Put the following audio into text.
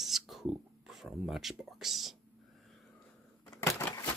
Coupe from Matchbox.